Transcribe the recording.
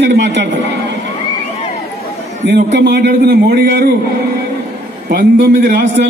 మాట్లాడతారు. నేను ఒక్క మాట్లాడుతున్న మోడీ గారు 19 రాష్ట్రాలు.